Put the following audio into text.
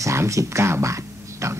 39 บาทต่อ